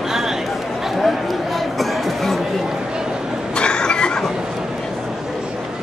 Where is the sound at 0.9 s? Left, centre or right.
Centre.